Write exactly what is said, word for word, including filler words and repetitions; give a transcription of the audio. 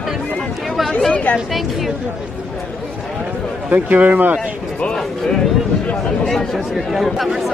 You're welcome. Thank you. Thank you very much.